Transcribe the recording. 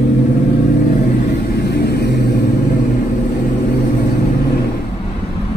(no speech)